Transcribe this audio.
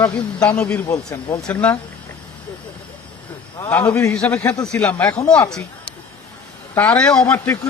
কিন্তু দানবীর বলছেন, বলছেন না? দানবীর হিসাবে খ্যাত ছিলাম, এখনো আছি। তারে ওভারটেক।